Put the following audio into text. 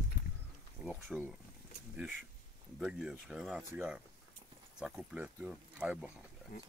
Локхуш йолу йиш дагаеачу хенахь цигахь цхьа куплет ю Хьайбахах лаьцна.